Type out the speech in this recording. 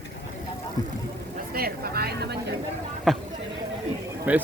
Master, pakain naman yan. May